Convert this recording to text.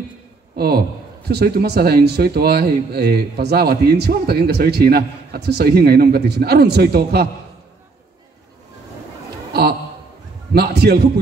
Aw, thusawi tu hmasa in sawi tawh a, hei Pazawa tiin chhuang takin ka sawi thin a, a thusawi hi ngaihnawm ka ti thin a, a rawn sawi tawh kha a Hnahthial khawpui.